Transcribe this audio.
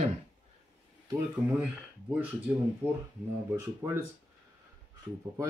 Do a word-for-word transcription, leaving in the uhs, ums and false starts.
Только мы больше делаем упор на большой палец, чтобы попасть.